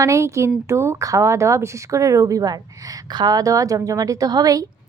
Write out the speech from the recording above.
মানেই কিন্তু খাওয়া দাওয়া, বিশেষ করে রবিবার খাওয়া দাওয়া জমজমাটি তো হবেই।